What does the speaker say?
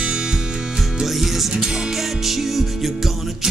Well, here's a poke at you, you're gonna.